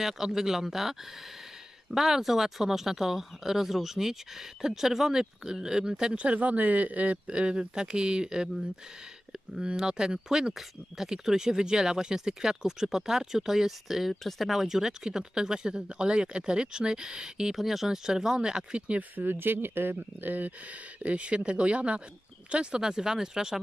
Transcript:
Jak on wygląda. Bardzo łatwo można to rozróżnić. Ten czerwony taki, no ten płyn taki, który się wydziela właśnie z tych kwiatków przy potarciu, to jest przez te małe dziureczki, no to jest właśnie ten olejek eteryczny i ponieważ on jest czerwony, a kwitnie w dzień świętego Jana, często nazywany, przepraszam,